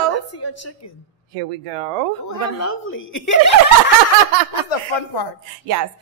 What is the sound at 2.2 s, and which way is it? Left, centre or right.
A woman's voice, left.